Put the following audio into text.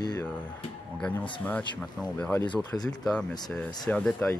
En gagnant ce match. Maintenant, on verra les autres résultats, mais c'est un détail.